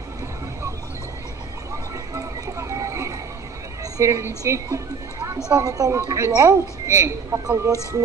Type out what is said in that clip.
سيري بنتي. صافي نعاود. إيه. قلبي.